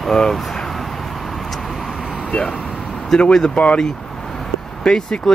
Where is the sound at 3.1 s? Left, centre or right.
Centre.